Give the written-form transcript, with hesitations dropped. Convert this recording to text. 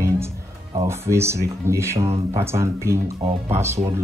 Face recognition, pattern, pin or password.